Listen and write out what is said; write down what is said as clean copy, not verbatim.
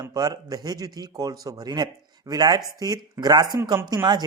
પર દહેજથી કોલસો ભરીને વિલાયત સ્થિત ગ્રાસિમ કંપનીમાં.